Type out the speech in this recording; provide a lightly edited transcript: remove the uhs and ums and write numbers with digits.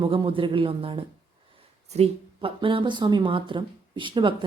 മുഖമുദ്രകളിലൊന്നാണ്. ശ്രീ പത്മനാഭസ്വാമി മാത്രം വിഷ്ണുഭക്തൻ.